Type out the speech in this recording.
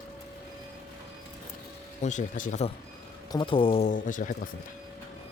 온실 다시 가서 토마토 온실을 할 것 같습니다.